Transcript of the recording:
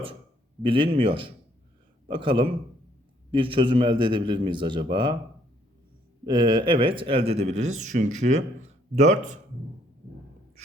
Bilinmiyor. Bakalım bir çözüm elde edebilir miyiz acaba? Evet, elde edebiliriz. Çünkü 4